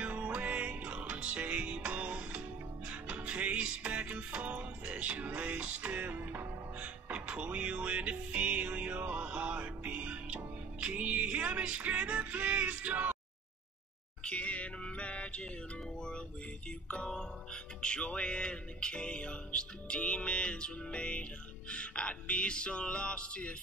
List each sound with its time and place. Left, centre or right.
0.0 s music: right
14.2 s music: left
16.8 s music: centre